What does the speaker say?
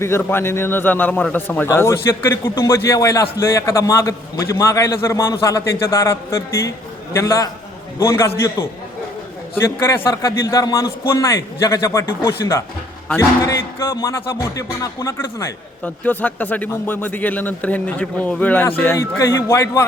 बिगर पाण्याने न जाणार मराठा समाज. अहो, शेतकरी कुटुंब जेवायला असलं, एखादा माग म्हणजे मागायला जर माणूस आला त्यांच्या दारात तर ती त्यांना दोन घास देतो. शेतकऱ्यासारखा दिलदार माणूस कोण नाही जगाच्या पाठी पोशिंदा. शेतकरी इतकं मनाचा मोठेपणा कुणाकडेच नाही. तर तोच हक्कासाठी मुंबईमध्ये गेल्यानंतर ह्यांनी जी वेळ आणली तुम्ही असं आहे. इतकं ही वाईट.